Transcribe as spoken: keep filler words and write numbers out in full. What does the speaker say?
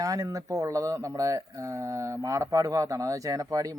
ഞാൻ ഇന്നിപ്പോൾ ഉള്ളത് നമ്മുടെ ആ, മാടപ്പാട് ഭാഗത്താണ്. അതായത് ചേനപ്പാടി.